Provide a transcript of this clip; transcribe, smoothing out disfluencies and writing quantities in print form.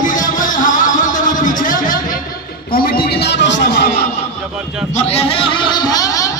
हावा खोल देबा पीछे, कमिटी के ना दोष। जबरदस्त। और एहे अनुरोध है।